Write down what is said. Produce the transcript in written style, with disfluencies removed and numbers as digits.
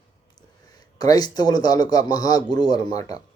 క్రైస్తవుల తాలూకా మహాగురువు అన్నమాట.